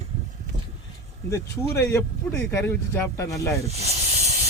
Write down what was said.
இந்த சூரை எப்படி கறி வச்சு சாப்பிட்டா நல்லா இருக்கும்?